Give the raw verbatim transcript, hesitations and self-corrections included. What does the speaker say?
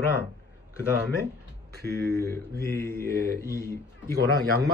그 다음에 그 위에 이 이거랑 양말.